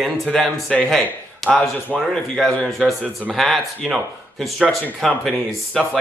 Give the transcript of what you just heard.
Into them, say, hey, I was just wondering if you guys are interested in some hats, you know, construction companies, stuff like